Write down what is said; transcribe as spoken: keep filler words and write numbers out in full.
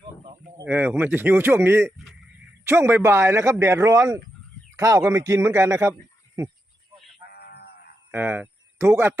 เออมันจะหิวช่วงนี้ ช่วงบ่ายๆนะครับ แดดร้อน ข้าวก็ไม่กินเหมือนกันนะครับ เออถูกอัต